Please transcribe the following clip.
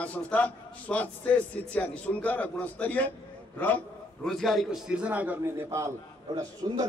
संस्था स्वास्थ्य शिक्षा निशुल्क र गुणस्तरीय र रोजगारीको सिर्जना गर्ने नेपाल एउटा सुन्दर।